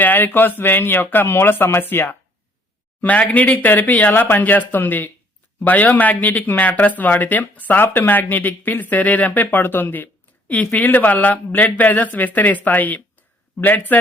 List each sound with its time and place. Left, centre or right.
0.0 s speech: left